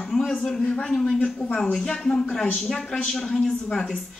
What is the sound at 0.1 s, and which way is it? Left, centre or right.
A man's voice, centre.